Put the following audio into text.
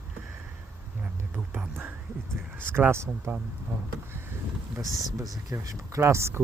Dla mnie był pan i tyle. Z klasą pan, o, bez jakiegoś poklasku.